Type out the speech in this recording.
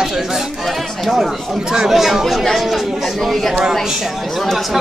No, Utopia, And then you get to place it.